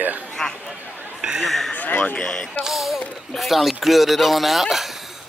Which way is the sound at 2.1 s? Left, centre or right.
Centre.